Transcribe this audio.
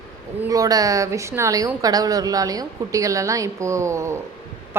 உங்களோட விஷனாலையும் கடவுள் அருளாலையும் குட்டிகளெல்லாம் இப்போது.